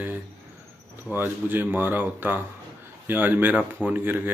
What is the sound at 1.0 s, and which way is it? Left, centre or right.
Speech, right.